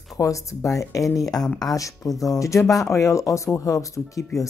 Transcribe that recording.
caused by any ash product. Jojoba oil also helps to keep your